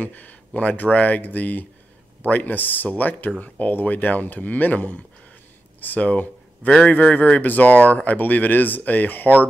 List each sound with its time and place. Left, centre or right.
0.0 s speech: left